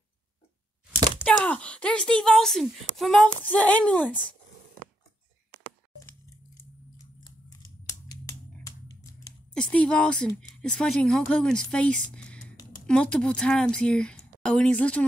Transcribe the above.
Ah, there's Steve Austin from off the ambulance. Steve Austin is punching Hulk Hogan's face multiple times here. Oh, and he's lifting